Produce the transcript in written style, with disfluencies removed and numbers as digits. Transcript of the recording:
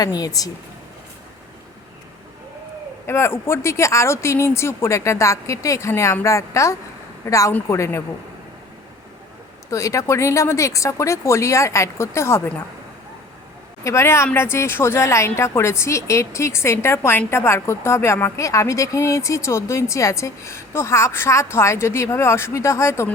নিয়েছি। এবার উপর দিকে আরও 3 ইঞ্চি উপরে একটা দাগ কেটে এখানে আমরা একটা রাউন্ড করে নেব। তো এটা করে নিলে আমাদের এক্সট্রা করে কলি আর অ্যাড করতে হবে না। এবারে আমরা যে সোজা লাইনটা করেছি এর ঠিক সেন্টার পয়েন্টটা বার করতে হবে আমাকে। আমি দেখে নিয়েছি 14 ইঞ্চি আছে, তো হাফ 7 হয়। যদি এভাবে অসুবিধা হয় তোমরা